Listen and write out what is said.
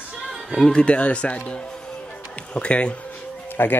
Let me get that other side done. Okay, I got